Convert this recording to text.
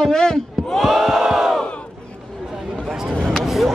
Auê?